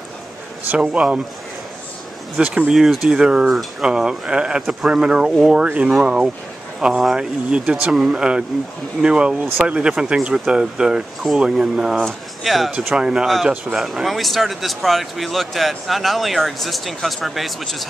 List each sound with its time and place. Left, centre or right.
0.7 s speech: centre
2.4 s speech: centre
2.7 s speech: centre
6.8 s speech: centre
12.9 s speech: centre